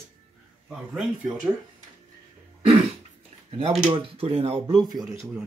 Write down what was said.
Our green filter. And now we're going to put in our blue filter. So we're going